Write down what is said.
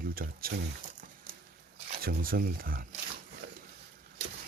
유자청에 정성을 다한.